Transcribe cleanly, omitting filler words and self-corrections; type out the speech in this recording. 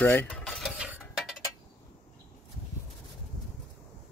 Tray.